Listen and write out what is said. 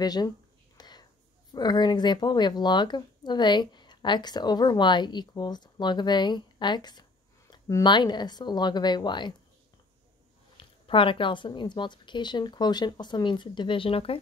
Division. For an example, we have log of a x over y equals log of a x minus log of a y. Product also means multiplication. Quotient also means division, okay?